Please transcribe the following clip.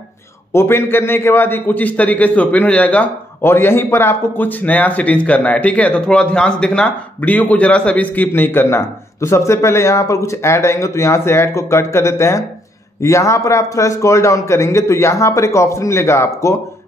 Open करने के बाद ये कुछ इस तरीके से ओपन हो जाएगा और यहीं पर आपको कुछ नया सेटिंग्स करना है, ठीक है। तो थोड़ा ध्यान से देखना, वीडियो को जरा सा भी स्किप नहीं करना। तो सबसे पहले यहाँ पर कुछ ऐड आएंगे तो यहाँ से ऐड को कट कर देते हैं। यहाँ पर आप थोड़ा स्क्रॉल डाउन करेंगे तो यहाँ पर एक ऑप्शन मिलेगा आपको।